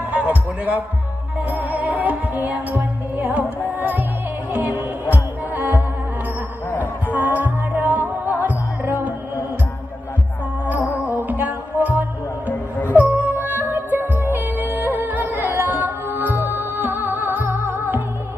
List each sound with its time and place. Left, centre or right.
0.1 s a sound: right
1.5 s music: right
6.8 s music: right
11.0 s music: right